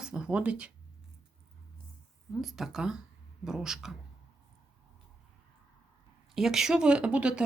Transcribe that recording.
Виходить ось така брошка. Якщо ви будете